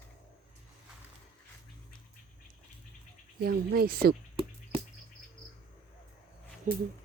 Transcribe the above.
ยังไม่สุก